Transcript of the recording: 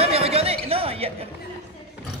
Mais regardez, non, il y a.